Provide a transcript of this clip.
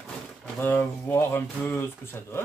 On va voir un peu ce que ça donne.